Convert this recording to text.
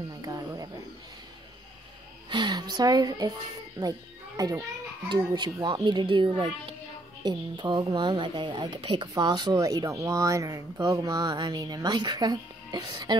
Oh my god, whatever. I'm sorry if, like, I don't do what you want me to do, like, in Pokemon. Like, I could pick a fossil that you don't want, or in Pokemon, I mean, in Minecraft. I